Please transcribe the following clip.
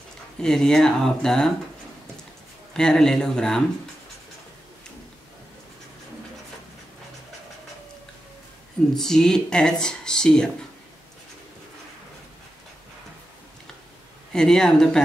Area of the parallelogram GHCF. Area of the